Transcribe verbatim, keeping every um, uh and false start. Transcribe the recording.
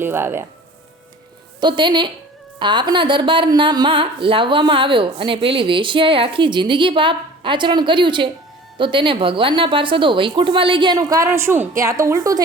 લેવા આવ્યા. તો તેને આપના દરબારમાં લાવવામાં આવ્યો અને પેલી વેશ્યાએ આખી જિંદગી પાપ આચરણ કર્યું છે, તો તેને ભગવાનના પાર્ષદો વૈકુંઠમાં લઈ ગયાનું કારણ શું? કે આ તો ઉલટું થઈ.